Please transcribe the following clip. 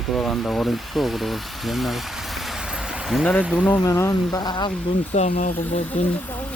돌아간다. 얼음 추워. 그러고 옛날에 눈 오면은 막 눈싸움하고 뭐 눈.